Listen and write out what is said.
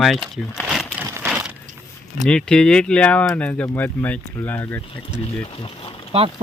માખ્યું મીઠી જેટલી આવે ને, જો મધ માખ્યું લાગે ચકલી બેઠી. પાક.